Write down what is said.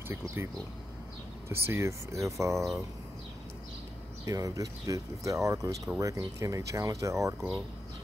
Particular people to see if you know, if that article is correct, and can they challenge that article.